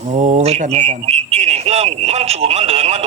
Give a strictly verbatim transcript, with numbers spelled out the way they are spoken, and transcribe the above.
โอ้ไปกันไปกัน ที่นี่คือมันสูตรมันเดินมา